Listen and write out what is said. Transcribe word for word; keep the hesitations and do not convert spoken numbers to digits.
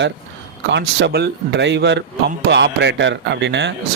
Constable, driver, pump operator அப்படின்னு.